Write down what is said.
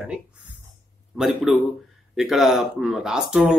కానీ మరి ఇప్పుడు ఇక్కడ రాష్ట్రంలో.